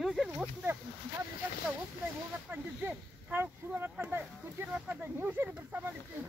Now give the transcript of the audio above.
Неужели осындай фабрикасында осындай болып жатқан кезде, халық шулап жатқанда, көтеріп жатқанда, неужели бір самолетпен?